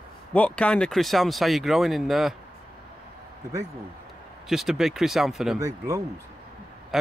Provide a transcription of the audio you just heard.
What kind of chrysanthemums are you growing in there? The big ones. Just a big chrysanthemum? The big blooms.